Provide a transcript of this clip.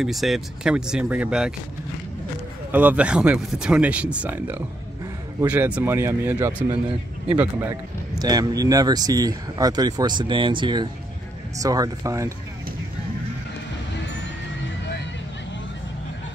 Be saved. Can't wait to see him bring it back. I love the helmet with the donation sign though. Wish I had some money on me and dropped some in there. Maybe I'll come back. Damn, you never see R34 sedans here. It's so hard to find.